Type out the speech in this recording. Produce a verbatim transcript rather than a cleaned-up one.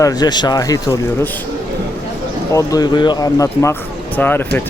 Şahit oluyoruz. O duyguyu anlatmak, tarif etmek.